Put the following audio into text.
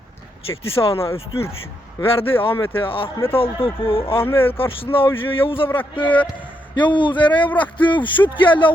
Çekti sağına Öztürk. Verdi Ahmet'e. Ahmet aldı topu. Ahmet karşısında Avcı Yavuz'a bıraktı. Yavuz Eray'a bıraktı. Şut geldi.